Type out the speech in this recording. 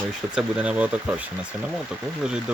Що це буде набагато краще на свиноматок. Він лежить.